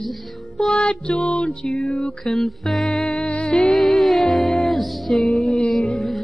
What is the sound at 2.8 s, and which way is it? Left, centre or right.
Music, left.